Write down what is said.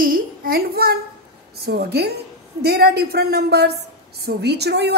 And 1. So again there are different numbers. So which row you